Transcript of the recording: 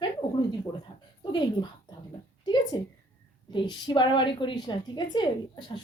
ওগুলো তুই পরে থাক, তোকে এই নিয়ে ভাবতে হবে না, ঠিক আছে? বেশি বাড়াবাড়ি করিস না, ঠিক আছে?